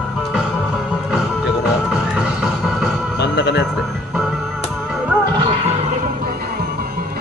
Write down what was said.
じゃあこの真ん中のやつで。